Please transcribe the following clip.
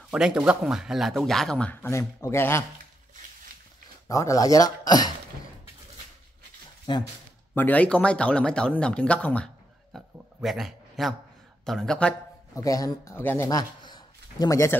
Nó đến chỗ góc không mà, hay là chỗ giả không mà anh em, ok ha. Đó là lại vậy đó. Mà để ý có mấy tội là mấy tội nó nằm trên góc không mà. Quẹt này, thấy không? Toàn là góc hết. Ok, ok anh em ha. Nhưng mà giả sử.